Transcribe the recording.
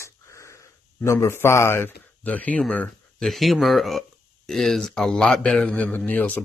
Number 5, the humor. The humor is a lot better than the Niels.